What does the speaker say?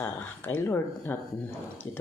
Kay Lord. At ito.